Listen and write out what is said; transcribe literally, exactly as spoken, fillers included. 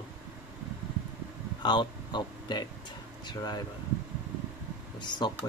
Out of date driver. The software.